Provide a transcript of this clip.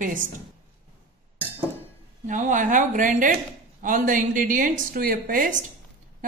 Paste. Now I have grinded all the ingredients to a paste.